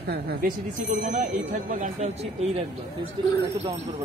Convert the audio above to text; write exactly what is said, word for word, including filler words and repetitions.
বেশি নিচে করবো না, এই থাকবা গানটা হচ্ছে এই রাখবা, ফেসটা এত ডাউন করবা।